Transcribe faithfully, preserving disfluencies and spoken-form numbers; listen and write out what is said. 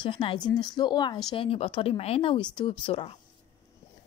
إحنا عايزين نسلقه عشان يبقى طري معانا ويستوي بسرعة.